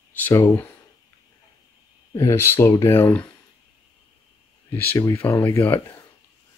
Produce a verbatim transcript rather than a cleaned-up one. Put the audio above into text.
So it has slowed down. You see, we finally got.